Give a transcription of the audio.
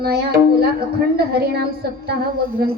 नया अकोला अखंड हरिनाम सप्ताह व ग्रंथ.